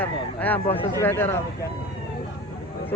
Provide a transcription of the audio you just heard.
Ayan, Boston sweater. Oh.